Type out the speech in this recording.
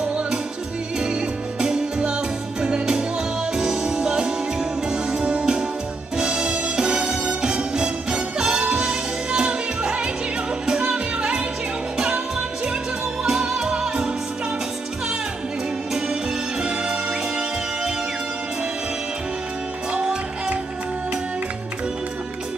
Want to be in love with anyone but you. I love you, hate you, love you, hate you. I want you till the world stops turning. For whatever you do.